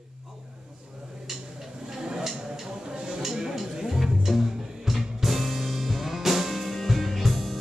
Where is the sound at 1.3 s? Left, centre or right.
Centre.